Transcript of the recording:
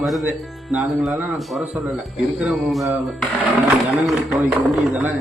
வருது. நான் அதுங்களெல்லாம் நான் குறை சொல்லலை. இருக்கிற ஜனங்களுக்கு தொகைக்கு வந்து இதெல்லாம்.